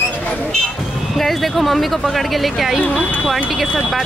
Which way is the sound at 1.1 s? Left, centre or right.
Centre.